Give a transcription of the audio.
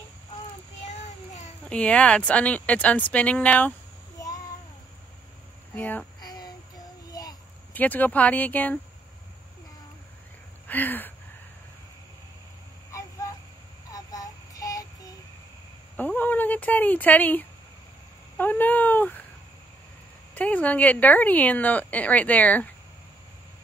Yeah, it's unspinning now. Yeah. Yeah. I don't do yet. Do you have to go potty again? No. I thought about Teddy. Oh, look at Teddy. Teddy. Oh no. Teddy's gonna get dirty in the right there.